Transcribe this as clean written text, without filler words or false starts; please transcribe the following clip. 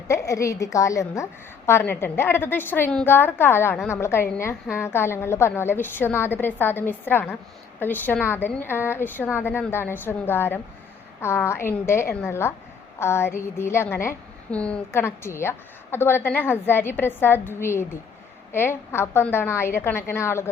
രീതികാൽ എന്ന് പറഞ്ഞിട്ടുണ്ട്. അടുത്തത് ശൃംഗാർ കാലാണ്. നമ്മൾ കഴിഞ്ഞ കാലങ്ങളിൽ പറഞ്ഞ പോലെ വിശ്വനാഥ് പ്രസാദ് മിശ്രാണ്. അപ്പോൾ വിശ്വനാഥൻ എന്താണ്? ശൃംഗാരം ഉണ്ട് എന്നുള്ള രീതിയിൽ അങ്ങനെ കണക്ട് ചെയ്യുക. അതുപോലെ തന്നെ ഹസാരി പ്രസാദ് ദ്വിവേദി. അപ്പം എന്താണ്? ആയിരക്കണക്കിന് ആളുകൾ.